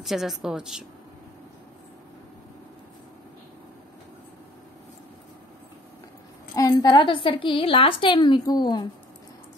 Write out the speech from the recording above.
చేసేసుకోవచ్చు. అండ్ తర్వాత వచ్చేసరికి లాస్ట్ టైం మీకు